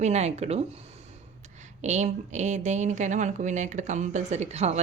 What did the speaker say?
వినాయకుడు. ఏ దేనికైనా మనకు వినాయకుడు కంపల్సరీ కావాలి.